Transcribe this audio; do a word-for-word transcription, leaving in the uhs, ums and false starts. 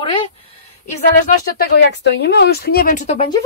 I w zależności od tego, jak stoimy, już nie wiem, czy to będzie.